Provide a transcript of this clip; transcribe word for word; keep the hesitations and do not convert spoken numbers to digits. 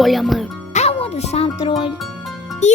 Тролями. А от і сам троль.